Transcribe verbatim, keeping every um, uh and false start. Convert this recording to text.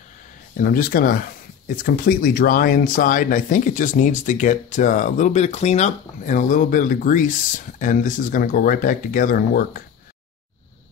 And I'm just gonna, it's completely dry inside, and I think it just needs to get uh, a little bit of cleanup and a little bit of the grease, and this is gonna go right back together and work.